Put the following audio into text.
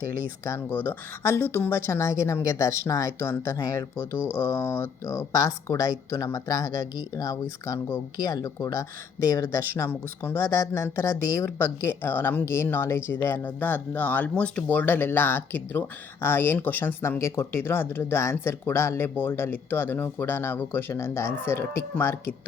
ಹೇಳಿ ಇಸ್ಕಾನ್ಗೆ ಹೋದೋ. ಅಲ್ಲೂ ತುಂಬ ಚೆನ್ನಾಗಿ ನಮಗೆ ದರ್ಶನ ಆಯಿತು ಅಂತಲೇ ಹೇಳ್ಬೋದು. ಪಾಸ್ ಕೂಡ ಇತ್ತು ನಮ್ಮ ಹತ್ರ. ಹಾಗಾಗಿ ನಾವು ಇಸ್ಕಾನ್ಗೆ ಹೋಗಿ ಅಲ್ಲೂ ಕೂಡ ದೇವರ ದರ್ಶನ ಮುಗಿಸ್ಕೊಂಡು, ಅದಾದ ನಂತರ ದೇವ್ರ ಬಗ್ಗೆ ನಮಗೇನು ನಾಲೆಜ್ ಇದೆ ಅನ್ನೋದನ್ನ ಅದನ್ನ ಆಲ್ಮೋಸ್ಟ್ ಬೋರ್ಡಲ್ಲೆಲ್ಲ ಹಾಕಿದ್ರು. ಏನು ಕ್ವಶನ್ಸ್ ನಮಗೆ ಕೊಟ್ಟಿದ್ರು, ಅದ್ರದ್ದು ಆನ್ಸರ್ ಕೂಡ ಅಲ್ಲೇ ಬೋರ್ಡಲ್ಲಿತ್ತು. ಅದನ್ನು ಕೂಡ ನಾವು question and answer tick mark ಇತ್ತು.